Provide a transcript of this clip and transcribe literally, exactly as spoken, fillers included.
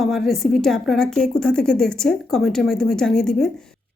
আমার রেসিপিটা আপনারা কে কোথা থেকে দেখছেন কমেন্টের মাধ্যমে জানিয়ে দিবেন।